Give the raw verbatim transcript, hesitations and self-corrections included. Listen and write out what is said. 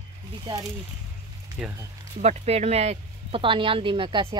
बेचारी। यह है। बट पेड़ में पता नहीं आंधी में कैसे।